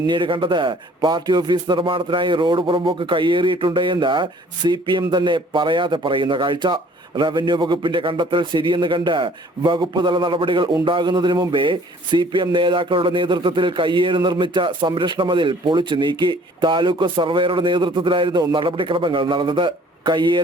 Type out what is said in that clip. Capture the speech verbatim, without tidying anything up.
പിന്നീട് കണ്ടത് party office നിർമ്മാണത്തിനായി റോഡ് പുറമ്പോക്ക് കയ്യേറിയിട്ടുണ്ട് എന്ന് C P M തന്നെ പറയാതെ പറയുന്ന കാഴ്ച. റവന്യൂ വകുപ്പിന്റെ കണ്ടെത്തൽ ശരിയെന്ന് കണ്ട് വകുപ്പ് തല നടപടികൾ ഉണ്ടാകുന്നതിന് മുമ്പേ C P M നേതാക്കളുടെ നേതൃത്വത്തിൽ കയ്യേറി നിർമ്മിച്ച സംരക്ഷണ മതിൽ പൊളിച്ചു നീക്കി. താലൂക്ക് സർവേയറുടെ നേതൃത്വത്തിലായിരുന്നു നടപടിക്രമങ്ങൾ നടന്നത്. കയ്യേറി.